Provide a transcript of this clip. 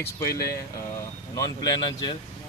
पयले नॉन प्लॅनाचेर.